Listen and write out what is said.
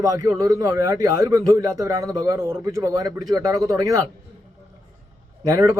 ബാക്കിയുള്ളവരൊന്നും അവരായിട്ട് യാതൊരു ബന്ധവുമില്ലാത്തവരാണെന്ന് ഭഗവാൻ ഓർമ്മിച്ചു ഭഗവാനെ പിടിച്ചു കെട്ടാനൊക്കെ തുടങ്ങിയതാണ്. ഞാനിവിടെ.